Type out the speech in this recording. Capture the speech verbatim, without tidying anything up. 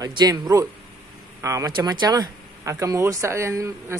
Jam road. Ha, macam-macam lah. Akan merosakkan.